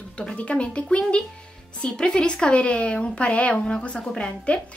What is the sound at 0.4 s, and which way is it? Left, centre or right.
A woman's voice, left.